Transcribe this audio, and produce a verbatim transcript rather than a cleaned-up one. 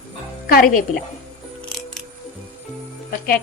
കറിവേപ്പില. ഒക്കെ.